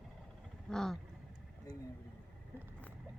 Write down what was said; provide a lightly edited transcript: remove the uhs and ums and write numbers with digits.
ആ. ഇതിങ്ങനെ പിടിക്കും.